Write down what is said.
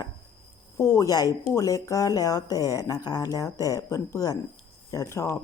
ผู้ใหญ่ผู้เล็กก็แล้วแต่นะคะ แล้วแต่เพื่อนๆจะชอบ